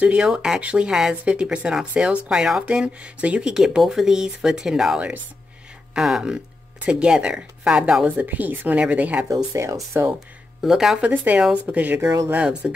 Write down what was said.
Studio actually has 50% off sales quite often, so you could get both of these for $10 together, $5 a piece whenever they have those sales. So look out for the sales because your girl loves a